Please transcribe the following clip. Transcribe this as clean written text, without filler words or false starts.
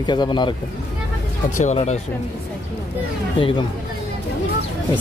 कैसा बना रखा है, अच्छे वाला डस्टबिन एकदम।